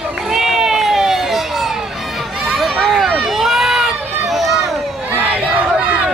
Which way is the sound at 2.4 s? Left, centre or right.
Centre.